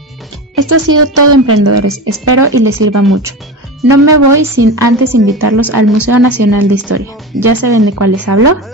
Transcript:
Esto ha sido todo, emprendedores, espero y les sirva mucho. No me voy sin antes invitarlos al Museo Nacional de Historia. ¿Ya saben de cuáles hablo?